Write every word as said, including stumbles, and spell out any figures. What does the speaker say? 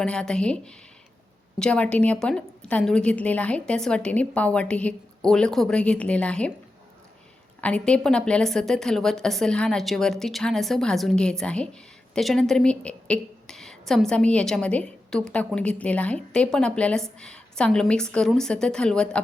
आता हे ज्या वाटीने आपण तांदूळ घेतलेला आहे त्याच वाटीने पाव वाटी हे ओलं खोबरं घेतलेलं आहे आणि ते पण आपल्याला सतत हलवत असं लहान आचेवरती छान असं भाजून घ्यायचं आहे. त्याच्यानंतर मी एक चमचा मी याच्यामध्ये तूप टाकून घेतलेलं आहे, ते पण आपल्याला चांगलं मिक्स करून सतत हलवत.